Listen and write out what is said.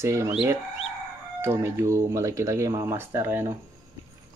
Kasi maliit. Ito medyo malaki-laki mga master, ayan o.